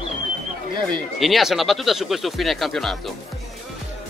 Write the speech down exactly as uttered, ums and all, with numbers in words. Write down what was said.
Ignazio, una battuta su questo fine campionato.